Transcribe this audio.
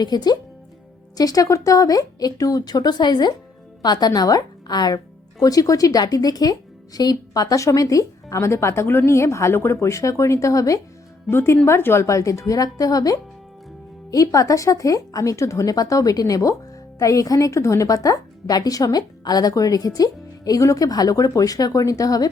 রেখেছি। চেষ্টা করতে হবে একটু ছোট সাইজের পাতা নেওয়ার, আর কচি কচি ডাঁটি দেখে সেই পাতা সমেতই আমাদের পাতাগুলো নিয়ে ভালো করে পরিষ্কার করে নিতে হবে। 2-3 বার জল পাল্টে ধুয়ে রাখতে হবে। এই পাতার সাথে আমি একটু ধনে পাতাও বেটে নেব, তাই এখানে একটু ধনে পাতা ডাঁটি সমেত আলাদা করে রেখেছি। এইগুলোকে ভালো করে পরিষ্কার করে নিতে হবে।